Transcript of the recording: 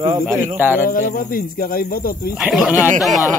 Baliktaran Mga kalapatids, kakaiba to, twister. Ay, mga ito, mga.